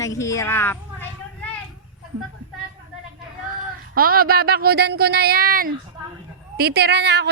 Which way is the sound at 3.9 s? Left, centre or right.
Right.